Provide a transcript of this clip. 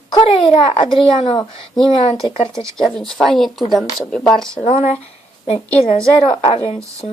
Correira, Adriano, nie miałem tej karteczki, a więc fajnie, tu dam sobie Barcelonę. 1-0, a więc.